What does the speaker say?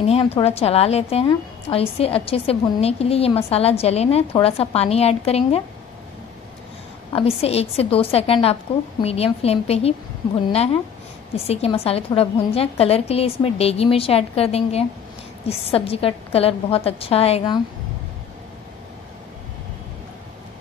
इन्हें हम थोड़ा चला लेते हैं और इसे अच्छे से भुनने के लिए ये मसाला जले ना, थोड़ा सा पानी ऐड करेंगे। अब इसे 1 से 2 सेकंड आपको मीडियम फ्लेम पे ही भुनना है, जिससे कि मसाले थोड़ा भुन जाए। कलर के लिए इसमें डेगी मिर्च ऐड कर देंगे, जिससे सब्जी का कलर बहुत अच्छा आएगा।